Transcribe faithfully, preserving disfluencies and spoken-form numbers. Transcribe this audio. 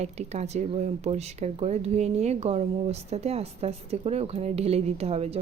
একটি কাঁচের বয়ম পরিষ্কার করে ধুয়ে নিয়ে গরম অবস্থাতে আস্তে আস্তে করে ওখানে ঢেলে দিতে হবে।